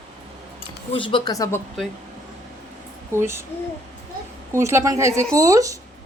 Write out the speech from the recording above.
कुश बघ कसा बघतोय. कुश, कुशला पण खायचंय. कुश.